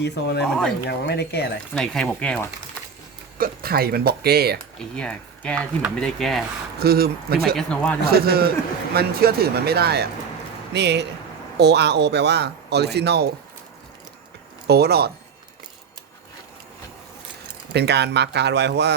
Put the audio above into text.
โซอะไรเหมือนเดิมยังไม่ได้แก้อะไร ไหนใครบอกแก้วะ ก็ไทยมันบอกแก้อะ ไอ้เหี้ยแก้ที่เหมือนไม่ได้แก้ คือมันเชื่อ ที่ไมเกสโนวาด้วย คือมันเชื่อถือมันไม่ได้อะนี่ ORO แปลว่า Original Overlord เป็นการ mark การ์ดไว้เพราะว่า